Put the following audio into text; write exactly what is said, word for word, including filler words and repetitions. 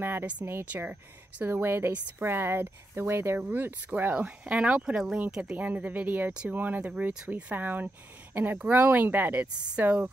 Nature. So the way they spread, the way their roots grow. And I'll put a link at the end of the video to one of the roots we found in a growing bed. It's so